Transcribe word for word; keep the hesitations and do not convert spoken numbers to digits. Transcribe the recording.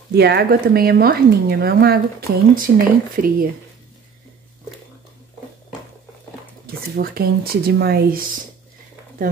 E a água também é morninha, não é uma água quente nem fria. Que se for quente demais,